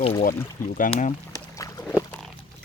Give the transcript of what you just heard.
ก็วอดอยู่กลางน้ำ